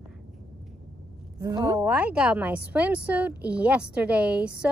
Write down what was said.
Oh, I got my swimsuit yesterday, so.